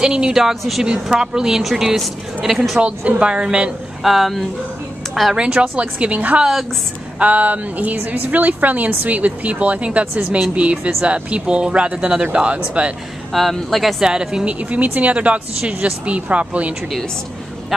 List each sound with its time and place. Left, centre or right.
0.0 s a woman's voice: centre
0.4 s a woman's voice: centre
3.1 s speech: right
4.0 s speech: centre
5.3 s a woman's voice: centre
13.3 s speech: centre
14.0 s a woman's voice: centre
14.4 s speech: right